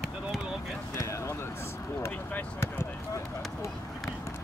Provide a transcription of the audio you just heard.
Is that all we all get? Yeah, the one that's four. Basically go there. Yeah.